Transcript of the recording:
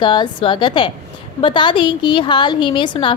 का स्वागत है। बता दें कि हाल ही में।